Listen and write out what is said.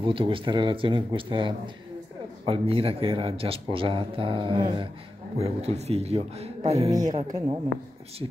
Avuto questa relazione con questa Palmira che era già sposata, poi ha avuto il figlio. Palmira, che nome. Sì.